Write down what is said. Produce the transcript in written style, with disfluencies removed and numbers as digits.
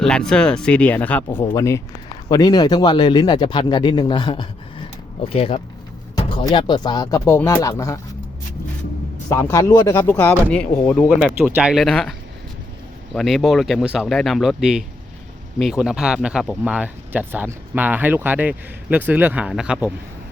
Lancer Cedia นะครับ โอ้โห วันนี้เหนื่อยทั้งวันเลยลิ้นอาจจะพันกันนิดนึงนะ โอเคครับ ขออนุญาตเปิดฝากระโปรงหน้าหลังนะฮะ สามคันรวดนะครับลูกค้าวันนี้ โอ้โห ดูกันแบบจุใจเลยนะฮะ วันนี้โบรถเก๋งมือสองได้นำรถดี มีคุณภาพนะครับผมมาจัดสรรมาให้ลูกค้าได้เลือกซื้อเลือกหานะครับผม